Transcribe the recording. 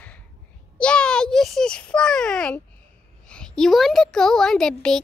Yeah, this is fun. You want to go on the big